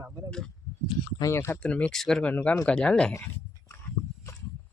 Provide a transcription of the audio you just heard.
બરાબર. અહીંયા ખાતર મિક્સ કરવાનું કામકાજ હાલે છે.